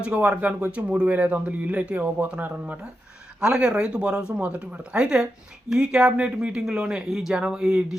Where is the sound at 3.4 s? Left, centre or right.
Centre.